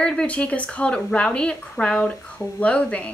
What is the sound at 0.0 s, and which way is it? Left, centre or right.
Speech, centre.